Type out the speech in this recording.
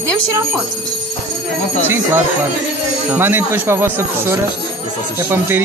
Podemos tirar fotos? Sim, claro, claro. Mandem depois para a vossa professora. É para meter.